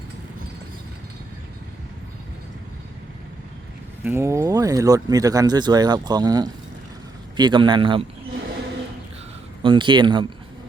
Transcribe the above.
โอ้ยรถมีแต่คันสวยๆครับของ พี่กำนันครับ เมืองเคนครับ